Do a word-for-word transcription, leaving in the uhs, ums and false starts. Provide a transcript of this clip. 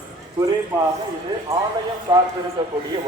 குறிப்பாக இது ஆலயம் சார்ந்திருக்கக்கூடிய.